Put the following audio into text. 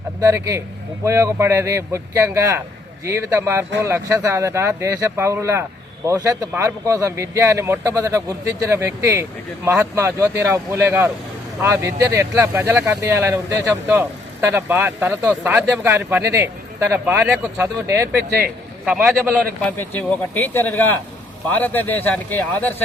అందరికీ ఉపయోగపడేది. ముఖ్యంగా జీవిత మార్పు, లక్ష్య సాధన, దేశ పౌరుల భవిష్యత్తు మార్పు కోసం విద్య అని మొట్టమొదట గుర్తించిన వ్యక్తి మహాత్మా జ్యోతిరావు పూలే గారు. ఆ విద్యను ఎట్లా ప్రజలకు అందియాలనే ఉద్దేశంతో తనతో సాధ్యం కాని పనిని తన భార్యకు చదువు నేర్పించి సమాజంలోనికి పంపించి ఒక టీచర్గా భారతదేశానికి ఆదర్శ.